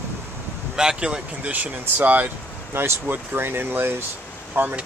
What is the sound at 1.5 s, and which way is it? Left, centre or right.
Speech, right.